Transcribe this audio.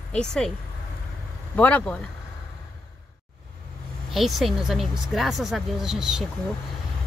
É isso aí. Bora, bora. É isso aí, meus amigos. Graças a Deus a gente chegou.